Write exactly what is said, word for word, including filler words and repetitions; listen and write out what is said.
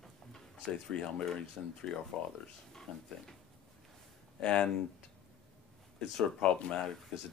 Say three Hail Marys and three Our Fathers kind of thing. And it's sort of problematic because it